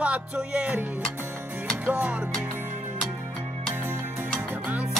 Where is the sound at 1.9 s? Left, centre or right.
Right.